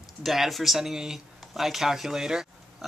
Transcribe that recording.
Dad for sending me my calculator.